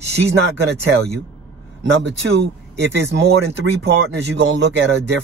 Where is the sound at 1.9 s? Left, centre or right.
Right.